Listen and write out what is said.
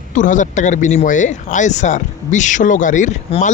70,000 টাকার বিনিময়ে আইসার 2016 গাড়ির মালিক।